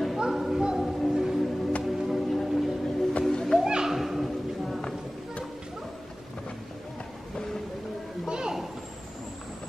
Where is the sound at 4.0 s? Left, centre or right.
Centre.